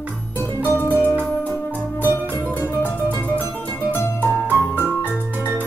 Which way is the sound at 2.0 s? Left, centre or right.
Right.